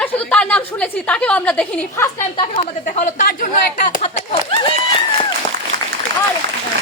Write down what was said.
শুধু তার নাম শুনেছি, তাকেও আমরা দেখিনি। ফার্স্ট টাইম তাকেও আমাদের দেখা হলো, তার জন্য একটা হাততালি হোক। আর